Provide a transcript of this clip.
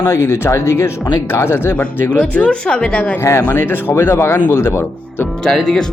নয় কিন্তু চারিদিকে অনেক গাছ আছে, বাট যেগুলো হচ্ছে প্রচুর সবেদা গাছ। হ্যাঁ, মানে এটা সবেদা বাগান বলতে পারো। তো চারিদিকে।